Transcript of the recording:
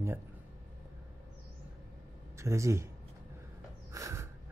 Nhận. Chưa thấy gì.